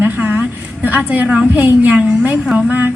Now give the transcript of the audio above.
นะคะหนูอาจจะร้องเพลงยังไม่เพราะมาก